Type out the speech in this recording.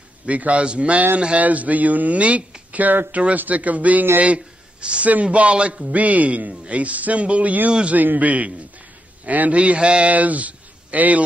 Because man has the unique characteristic of being a symbolic being, a symbol-using being. And he has a